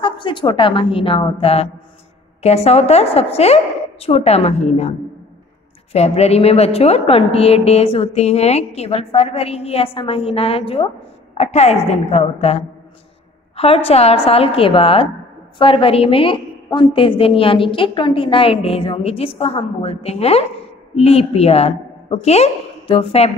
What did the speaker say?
सबसे छोटा महीना होता है। कैसा होता है? सबसे छोटा महीना। फरवरी में बच्चों 28 डेज होते हैं, केवल फरवरी ही ऐसा महीना है जो 28 दिन का होता है। हर 4 साल के बाद फरवरी में 29 दिन यानी कि 29 डेज होंगे, जिसको हम बोलते हैं leap year. Okay, तो।